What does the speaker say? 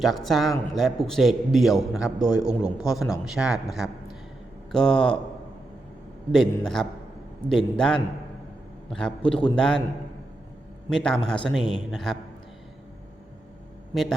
จักสร้างและปลุกเสกเดี่ยวนะครับ โดยองค์หลวงพ่อสนองชาตินะครับ ก็ เด่นนะครับ เด่นด้าน นะครับ พุทธคุณด้าน เมตตามหาเสน่ห์นะครับ เมตตา